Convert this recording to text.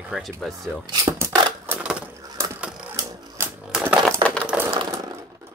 Corrected, but still.